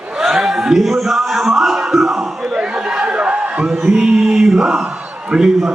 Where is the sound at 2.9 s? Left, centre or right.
Centre.